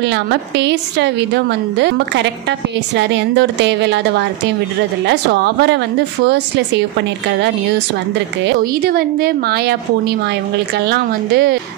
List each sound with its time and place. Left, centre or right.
0.0 s a woman's voice: right
8.5 s a woman's voice: right